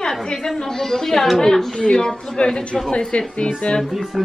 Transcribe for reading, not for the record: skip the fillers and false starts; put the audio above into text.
Ya teyzem nohutlu yarma yapmış. Yoğurtlu böyle çok lezzetliydi.